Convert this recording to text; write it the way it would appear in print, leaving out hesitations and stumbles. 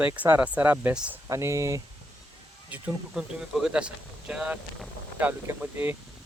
एक सारासार अभ्यास आणि जिथून कुठून तुम्ही बघत असाल तुमच्या तालुक्यामध्ये.